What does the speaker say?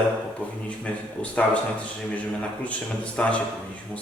Bo powinniśmy ustawić, nawet jeżeli mierzymy na krótszym dystansie, powinniśmy